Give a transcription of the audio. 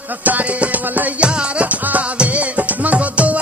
सारे वल यार आवे मंगो।